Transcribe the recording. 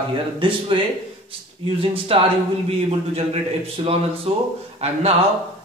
Here. This way, using star, you will be able to generate epsilon also. And now